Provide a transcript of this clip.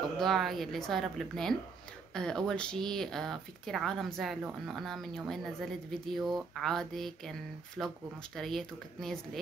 الأوضاع يلي صايرة بلبنان. أول شي في كتير عالم زعلوا انه أنا من يومين نزلت فيديو عادي، كان vlog ومشتريات وكنت نازله.